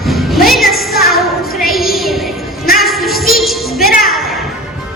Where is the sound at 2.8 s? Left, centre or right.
Centre.